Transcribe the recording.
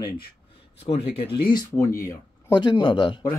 It's going to take at least 1 year. Oh, I didn't know that. But it